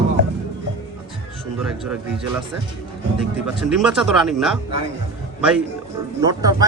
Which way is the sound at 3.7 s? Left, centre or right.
Centre.